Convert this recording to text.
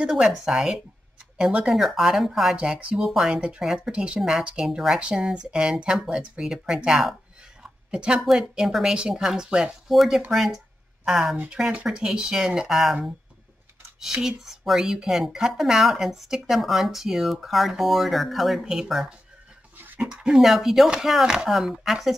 To the website and look under Autumn Projects, you will find the Transportation Match Game directions and templates for you to print out. The template information comes with 4 different transportation sheets where you can cut them out and stick them onto cardboard or colored paper. Now, if you don't have access